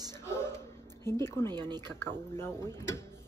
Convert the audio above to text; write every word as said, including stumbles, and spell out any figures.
Hindi ko na yun ikakaulaw, uy.